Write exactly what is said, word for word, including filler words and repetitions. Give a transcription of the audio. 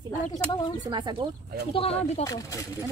Malaki sa baw. Hindi sumasagot. Dito ka, dito ako.